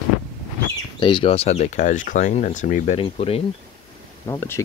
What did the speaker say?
These guys had their cage cleaned and some new bedding put in. Not the chick.